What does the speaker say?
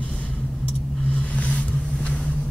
(no speech)